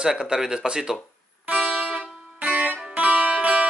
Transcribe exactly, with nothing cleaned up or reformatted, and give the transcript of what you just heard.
A cantar bien despacito.